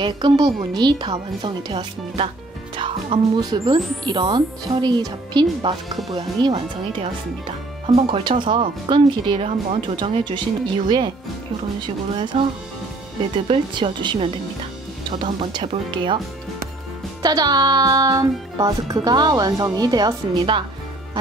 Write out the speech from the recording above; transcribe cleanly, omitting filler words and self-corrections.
끈 부분이 다 완성이 되었습니다. 자, 앞모습은 이런 셔링이 잡힌 마스크 모양이 완성이 되었습니다. 한번 걸쳐서 끈 길이를 한번 조정해 주신 이후에 이런 식으로 해서 매듭을 지어주시면 됩니다. 저도 한번 재볼게요. 짜잔! 마스크가 완성이 되었습니다.